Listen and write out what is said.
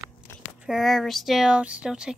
Forever still taking.